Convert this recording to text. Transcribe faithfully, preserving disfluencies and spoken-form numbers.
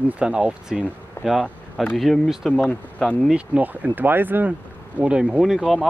Dann aufziehen. Ja, also hier müsste man dann nicht noch entweiseln oder im Honigraum.